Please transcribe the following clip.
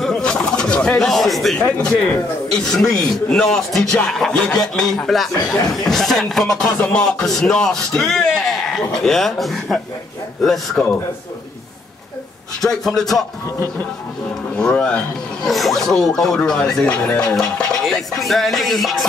Nasty. It's me, Nasty Jack. You get me? Black. Send for my cousin Marcus Nasty. Yeah? Let's go. Straight from the top. Right. It's all odorizing in there.